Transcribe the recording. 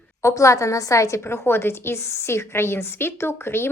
Оплата на сайті проходить із всіх країн світу, крім